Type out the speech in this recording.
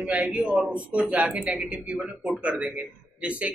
में आएगी और उसको जाके नेगेटिव केबल में पुट कर देंगे, जिससे।